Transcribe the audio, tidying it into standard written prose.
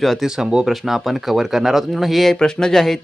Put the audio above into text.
अतिसंभव प्रश्न आपण कव्हर करणार आहोत. मित्रांनो, हे प्रश्न जे आहेत.